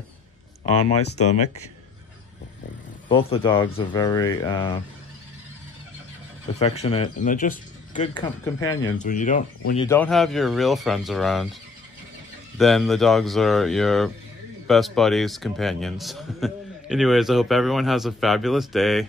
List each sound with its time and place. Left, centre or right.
0.7 s speech: centre
3.1 s speech: centre
6.6 s speech: centre
9.8 s a man's voice: centre
12.5 s a man's voice: centre